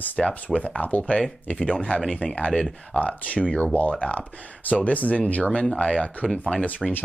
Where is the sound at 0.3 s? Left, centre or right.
Left.